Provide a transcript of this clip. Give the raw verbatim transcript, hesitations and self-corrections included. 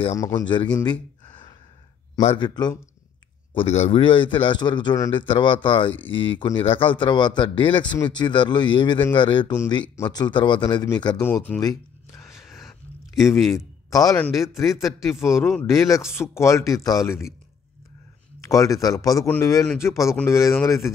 అమ్మకం జరిగింది మార్కెట్లో. కొద్దిగా వీడియో అయితే లాస్ట్ వరకు చూడండి. తర్వాత ఈ కొన్ని రకాల తర్వాత డీలక్స్ మిర్చి ధరలు ఏ విధంగా రేటు ఉంది మచ్చుల తర్వాత అనేది మీకు అర్థమవుతుంది. ఇవి తాళండి, three thirty four deluxe quality తాలు. ఇది క్వాలిటీ తాలు పదకొండు వేల నుంచి పదకొండు వేల ఐదు వందలు అయితే.